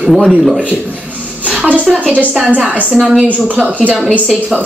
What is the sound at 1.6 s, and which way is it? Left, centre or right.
Speech, right.